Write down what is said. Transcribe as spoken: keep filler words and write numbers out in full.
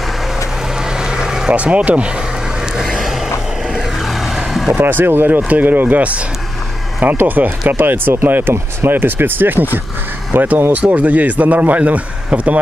Посмотрим. Попросил, говорю, ты, говорю, газ. Антоха катается вот на этом, на этой спецтехнике, поэтому ему сложно ездить на нормальном автомобиле.